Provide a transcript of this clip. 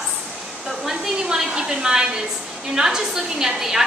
But one thing you want to keep in mind is you're not just looking at the